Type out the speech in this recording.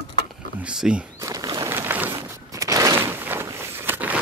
Let me see.